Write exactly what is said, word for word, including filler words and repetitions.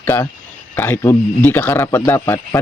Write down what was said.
Ka, kahit di ka karapat dapat.